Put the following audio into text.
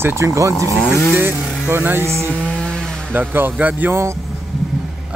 C'est une grande difficulté qu'on a ici. D'accord, gabion.